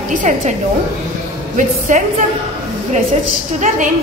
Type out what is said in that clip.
Sensor dome, which sends a message to the rain.